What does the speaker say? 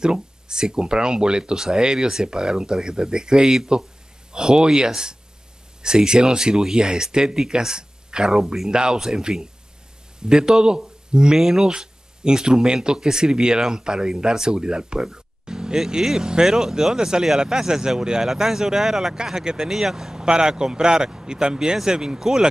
Se compraron boletos aéreos, se pagaron tarjetas de crédito, joyas, se hicieron cirugías estéticas, carros blindados, en fin. De todo, menos instrumentos que sirvieran para brindar seguridad al pueblo. Pero ¿de dónde salía la tasa de seguridad? La tasa de seguridad era la caja que tenía para comprar y también se vincula.